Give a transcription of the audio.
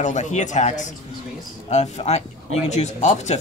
That he attacks. You can choose up to